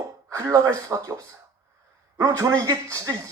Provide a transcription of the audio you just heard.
흘러갈 수밖에 없어요. 여러분, 저는 이게 진짜